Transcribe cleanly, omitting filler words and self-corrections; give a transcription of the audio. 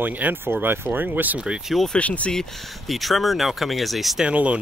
And 4x4ing with some great fuel efficiency. The Tremor now coming as a standalone